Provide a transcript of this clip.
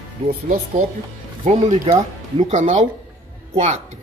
Do osciloscópio. Vamos ligar no canal 4.